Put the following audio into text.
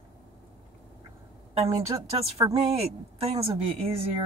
I mean, just for me, things would be easier.